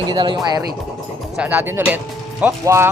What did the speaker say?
Ginalaw yung ere. Start natin ulit. Oh,